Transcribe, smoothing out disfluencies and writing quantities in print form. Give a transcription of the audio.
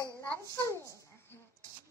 Colour कर लेना है।